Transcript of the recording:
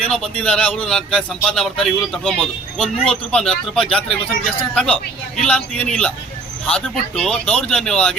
ಏನೋ ಬಂದಿದ್ದಾರೆ ಅವರು, ನಾಲ್ಕು ಸಂಪಾದನೆ ಮಾಡ್ತಾರೆ, ಇವರು ತಗೊಬೋದು. ಒಂದು 30 ರೂಪಾಯಿ, ಒಂದು 10 ರೂಪಾಯಿ ಜಾತ್ರೆಗೋಸ್ಕರ ಎಷ್ಟು ತಗೋ, ಇಲ್ಲ ಅಂತ ಏನಿಲ್ಲ. ಅದು ಬಿಟ್ಟು ದೌರ್ಜನ್ಯವಾಗಿ.